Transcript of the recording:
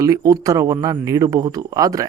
ಉತ್ತರವನ್ನ ನೀಡಬಹುದು. ಆದರೆ